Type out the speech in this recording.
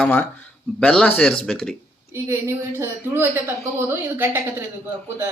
ಬೆಲ್ಲ ಸೇರಿಸ್ಬೇಕ್ರಿ. ಈಗ ನೀವು ಇಟ್ಟು ತುಳು ಐತೆ ಅಂತ ಅನ್ಕೋಬಹುದು, ಇದು ಗಟ್ಟಿ ಆಕತ್ರಿ ಇದು. ಕುದ.